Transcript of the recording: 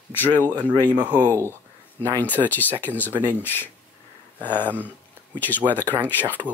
Drill and ream a hole 9/32 of an inch, which is where the crankshaft will